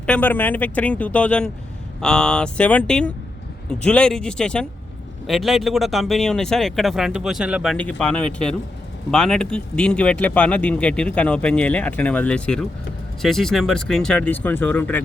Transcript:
September manufacturing, 2017 July registration. హెడ్లైట్లు కూడా company ఉన్నాయి sir. ఎక్కడ ఫ్రంట్ పొజిషన్లో బండికి పాన పెట్టలేరు. బానట్కి దీనికి పెట్టలే పాన, దీనికి పెట్టిరు, కానీ ఓపెన్ చేయలే, అట్లనే వదిలేసారు. Chassis number screen shot తీసుకొని షోరూమ్ ట్రాక్.